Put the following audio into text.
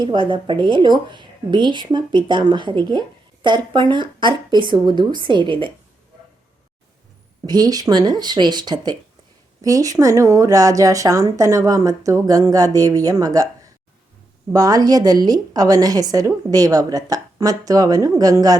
ಆಶೀರ್ವಾದ ಪಡೆಯಲು ಭೀಷ್ಮ ಪಿತಾಮಹರಿಗೆ ತರ್ಪಣ ಅರ್ಪಿಸುವುದು ಸೇರಿದೆ. ಭೀಷ್ಮನ ಶ್ರೇಷ್ಠತೆ. ಭೀಷ್ಮನು ರಾಜ ಶಾಂತನವ ಮತ್ತು ಗಂಗಾದೇವಿಯ ಮಗ. ಬಾಲ್ಯದಲ್ಲಿ ಅವನ ಹೆಸರು ದೇವವ್ರತ ಮತ್ತು ಅವನು ಗಂಗಾ.